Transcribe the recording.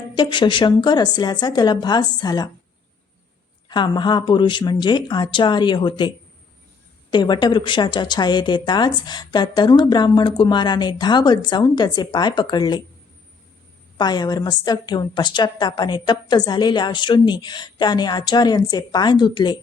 प्रत्यक्ष शंकर असल्याचा त्याला भास झाला. हा महापुरुष म्हणजे आचार्य होते. ते वटवृक्षाच्या छायेत येताच त्या तरुण ब्राह्मण कुमाराने धावत जाऊन त्याचे पाय पकडले. पायावर मस्तक ठेवून पश्चात्तापाने तप्त झालेल्या अश्रूंनी त्याने आचार्यांचे पाय धुतले.